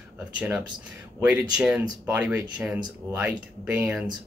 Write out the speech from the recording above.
of chin-ups. Weighted chins, bodyweight chins, light bands.